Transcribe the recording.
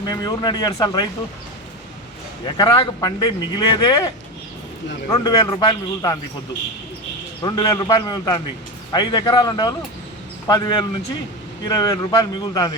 మేము ఎవరిని అడిగారు సార్? రైతు ఎకరాకు పండే మిగిలేదే 2,000 రూపాయలు మిగులుతుంది. పొద్దు 2,000 రూపాయలు మిగులుతుంది. 5 ఎకరాలు ఉండేవాళ్ళు 10,000 నుంచి 20,000 రూపాయలు మిగులుతుంది.